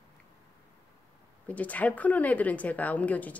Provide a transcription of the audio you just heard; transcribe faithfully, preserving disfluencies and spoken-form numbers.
이제 잘 크는 애들은 제가 옮겨주지.